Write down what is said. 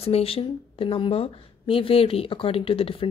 The number may vary according to the different